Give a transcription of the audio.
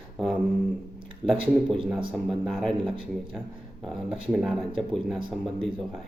लक्ष्मीपूजनासंबंध, नारायण लक्ष्मीच्या, लक्ष्मीनारायणच्या पूजनासंबंधी जो आहे.